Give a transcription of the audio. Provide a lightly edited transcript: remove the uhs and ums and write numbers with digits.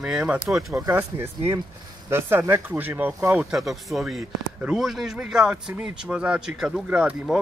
Nema, to ćemo kasnije snimit, da sad ne kružimo oko auta dok su ovi ružni žmigavci. Mi ćemo, znači, kad ugradimo